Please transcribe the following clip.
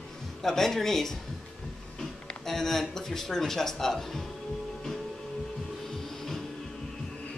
Now bend your knees and then lift your sternum and chest up.